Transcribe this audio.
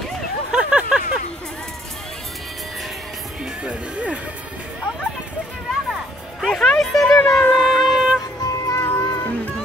Oh, look, it's Cinderella. Say hi, Cinderella.